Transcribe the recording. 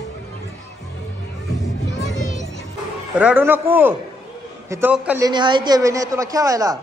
रडू नको, इथं कल्याणी आहे, देवेनी आहे तुला खेळायला.